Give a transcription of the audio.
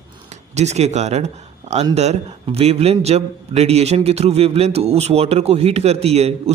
जिसके कारण अंदर वेवलेंथ, जब रेडिएशन के थ्रू वेवलेंथ उस वाटर को हीट करती है,